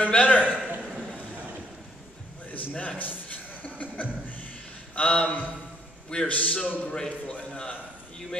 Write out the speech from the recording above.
And better. What is next? We are so grateful, and you may.